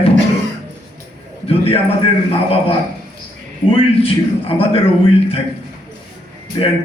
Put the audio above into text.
যদি আমাদের মা বাবার উইল ছিল, আমাদেরও উইল থাকে, দেন।